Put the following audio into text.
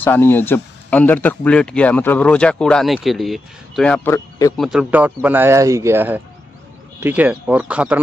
निशानी है जब अंदर तक बुलेट गया, मतलब रोजा को उड़ाने के लिए। तो यहाँ पर एक मतलब डॉट बनाया ही गया है, ठीक है। और खतरनाक।